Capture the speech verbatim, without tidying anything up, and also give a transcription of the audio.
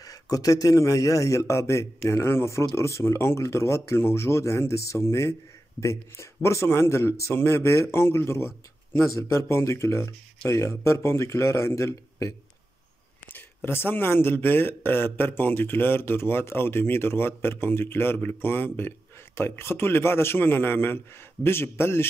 Côté التاني اللي معي إياها هي ال A B، يعني أنا المفروض ارسم ال angle droite الموجود عند ال sommet B. برسم عند ال sommet B angle droite، نزل perpendiculaire، هي perpendiculaire عند ال B. رسمنا عند ال B perpendiculaire droite أو demi-droite perpendiculaire بال point B. طيب، الخطوة اللي بعدها شو بدنا نعمل؟ بيجي ببلش.